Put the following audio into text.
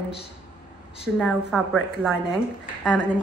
Chenille fabric lining, and then you